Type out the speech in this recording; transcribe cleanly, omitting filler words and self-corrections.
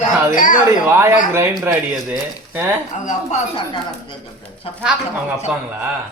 அது என்னடி வாயா கிரைண்டர் அடி அது? ஆ? அவங்க அப்பா சாப்பிட்டாலும். அவங்க அப்பாங்களா?